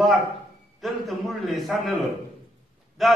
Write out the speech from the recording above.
دلته موږ لیسه نه لرو. دا.